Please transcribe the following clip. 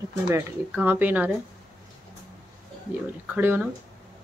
इतना बैठ गए। कहाँ पेन आ रहा है? ये वाले खड़े हो ना।